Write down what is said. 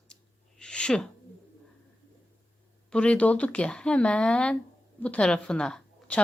Şu. Burayı dolduk ya, hemen bu tarafına.